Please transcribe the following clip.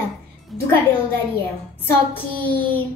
Do cabelo da Ariel. Só que...